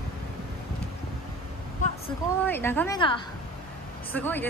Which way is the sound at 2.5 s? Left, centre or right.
Centre.